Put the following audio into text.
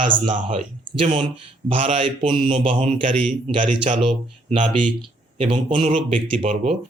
না হয়। যেমন ভাড়ায় পণ্য বহনকারী, গাড়ি চালক, নাবিক এবং অনুরূপ ব্যক্তিবর্গ।